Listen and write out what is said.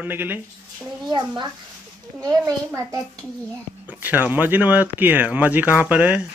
के लिए? मेरी अम्मा ने मेरी मदद की है। अच्छा, अम्मा जी ने मदद की है। अम्मा जी कहाँ पर है?